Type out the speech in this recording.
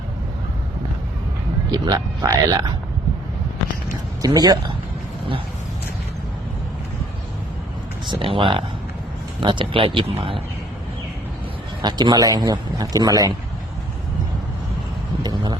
อิ่มละไปละ กินไม่เยอะ นะ แสดงว่า น่าจะใกล้อิ่มมาแล้ว หากินแมลงอยู่หากินแมลง ดึงมาละ